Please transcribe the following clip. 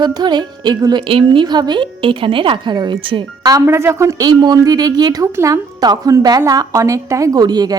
ধরে এগুলো এমনিভাবেই এখানে রাখা রয়েছে। আমরা যখন এই মন্দিরে গিয়ে ঢুকলাম তখন বেলা অনেকটাই গড়িয়ে গেছে।